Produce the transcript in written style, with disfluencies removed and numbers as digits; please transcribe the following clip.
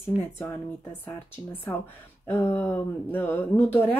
Țineți o anumită sarcină sau nu doreați.